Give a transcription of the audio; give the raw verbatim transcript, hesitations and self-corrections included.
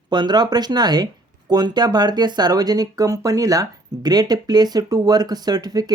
पंधरावा प्रश्न आहे, कोणत्या भारतीय सार्वजनिक कंपनीला Great Place to Work certificate?